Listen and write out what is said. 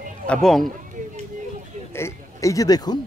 এবং এই যে দেখুন।